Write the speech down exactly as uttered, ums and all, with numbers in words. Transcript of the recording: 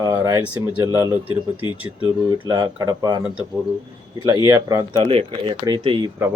రాయలసీమ జిల్లాలో తిరుపతి, చిత్తూరు, ఇట్లా కడప, అనంతపూరు, ఇట్లా ఏ ప్రాంతాలు ఎక్కడైతే ఈ ప్రభావం.